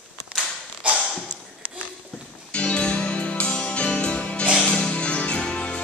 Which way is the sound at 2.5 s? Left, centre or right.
Left.